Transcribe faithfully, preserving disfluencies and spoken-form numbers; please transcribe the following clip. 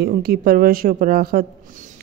उनकी परवरिश व फरागत।